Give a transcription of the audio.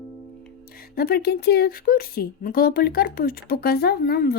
Наприкінці екскурсії Микола Полікарпович показав нам.